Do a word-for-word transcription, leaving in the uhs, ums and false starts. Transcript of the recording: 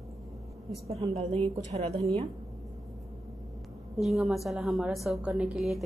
इस पर हम डाल देंगे कुछ हरा धनिया। झींगा मसाला हमारा सर्व करने के लिए।